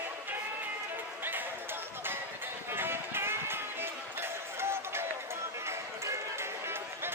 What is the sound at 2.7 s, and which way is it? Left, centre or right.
Music, right.